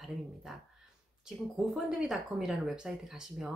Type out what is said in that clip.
바람입니다. 지금 gofundme.com이라는 웹사이트 가시면